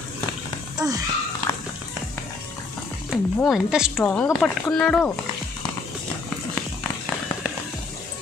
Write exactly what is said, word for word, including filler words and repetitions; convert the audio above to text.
అమ్మో ఎంత స్ట్రాంగ్గా పట్టుకున్నాడో.